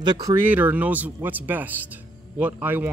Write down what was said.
The creator knows what's best, what I want.